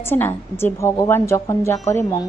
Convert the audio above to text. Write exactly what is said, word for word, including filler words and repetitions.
আছে না যে ভগবান যখন যা করে মঙ্গল।